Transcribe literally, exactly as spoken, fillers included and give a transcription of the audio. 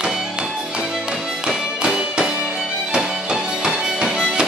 (no speech)